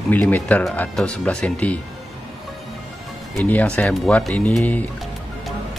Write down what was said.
mm atau 11 cm. Ini yang saya buat ini.